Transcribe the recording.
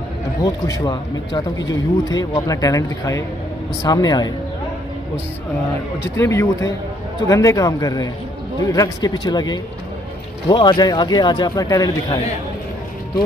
मैं बहुत खुश हुआ। मैं चाहता हूँ कि जो यूथ है वो अपना टैलेंट दिखाए, वो सामने आए। और जितने भी यूथ हैं जो गंदे काम कर रहे हैं, जो ड्रग्स के पीछे लगे, वो आ जाए, आगे आ जाए, अपना टैलेंट दिखाए। तो।